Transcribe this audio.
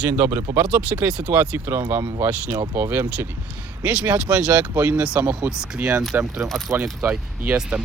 Dzień dobry. Po bardzo przykrej sytuacji, którą Wam właśnie opowiem, czyli mieliśmy jechać w poniedziałek po inny samochód z klientem, którym aktualnie tutaj jestem.